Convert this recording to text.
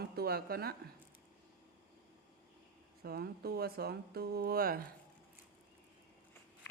ตัวก็เนาะ สองตัวสองตัว